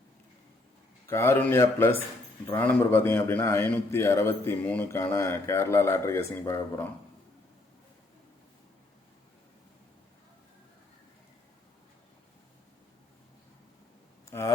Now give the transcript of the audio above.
Karunya plus draw number பார்த்தீங்க அப்படின்னா 563க்கான Kerala lottery கேசிங் பார்க்க போகிறோம்.